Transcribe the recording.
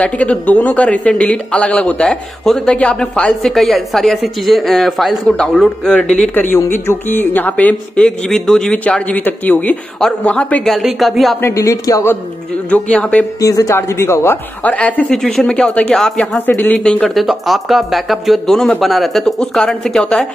ठीक है, तो दोनों का रिसेंट डिलीट अलग अलग होता है। हो सकता है कि आपने फाइल से कई सारी ऐसी चीजें फाइल्स को डाउनलोड डिलीट करी होंगी जो कि यहाँ पे 1 GB, 2 GB, 4 GB तक की होगी, और वहां पे गैलरी का भी आपने डिलीट किया होगा जो कि यहाँ पे 3 से 4 GB का होगा। और ऐसी सिचुएशन में क्या होता है कि आप यहाँ से डिलीट नहीं करते तो आपका बैकअप जो है दोनों में बना रहता है। तो उस कारण से क्या होता है।